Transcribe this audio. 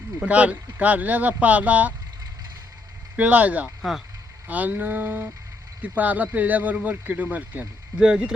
कारल्याचा पाला पिळायचा आणि ती पाला पिळल्याबरोबर किड मारते. जिथं.